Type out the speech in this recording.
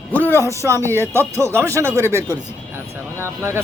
গুরু রহস্য আমি এই তথ্য গবেষণা করে বের করেছি। আচ্ছা, মানে আপনার কাছে।